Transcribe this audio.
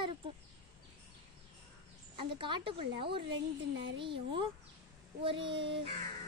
இருக்கும். அந்த காட்டுக்குள்ள ஒரு ரெண்டு நரியும் ஒரு